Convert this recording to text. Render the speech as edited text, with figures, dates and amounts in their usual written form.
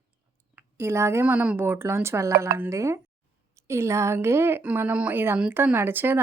ఇలాగే మనం బోట్లోంచి వెళ్ళాలండి. ఇలాగే మనం ఇదంతా నడిచేది.